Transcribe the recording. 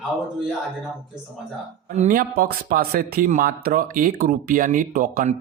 આવો જોઈએ આજના મુખ્ય સમાચાર. અન્ય પક્ષ પાસેથી માત્ર 1 રૂપિયાની ટોકન.